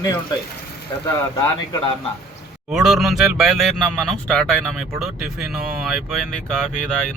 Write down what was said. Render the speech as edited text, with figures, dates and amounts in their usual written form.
అన్నీ ఉంటాయి. పెద్ద డాన్ ఇక్కడ అన్న. గూడూరు నుంచి వెళ్ళి బయలుదేరినాం మనం, స్టార్ట్ అయినాం. ఇప్పుడు టిఫిన్ అయిపోయింది, కాఫీ తాగినాం.